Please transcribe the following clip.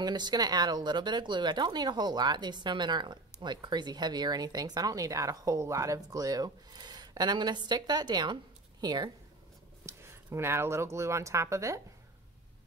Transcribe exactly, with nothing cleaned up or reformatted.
I'm just gonna add a little bit of glue. I don't need a whole lot. These snowmen aren't like crazy heavy or anything, so I don't need to add a whole lot of glue. And I'm gonna stick that down here. I'm gonna add a little glue on top of it.